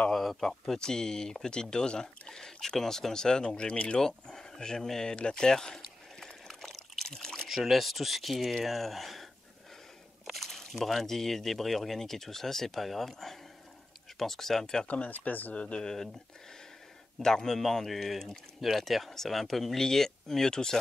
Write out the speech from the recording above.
Par petites doses, hein. Je commence comme ça, donc j'ai mis de l'eau, j'ai mis de la terre, je laisse tout ce qui est brindilles et débris organiques et tout ça, c'est pas grave. Je pense que ça va me faire comme une espèce d'armement de la terre, ça va un peu me lier mieux tout ça.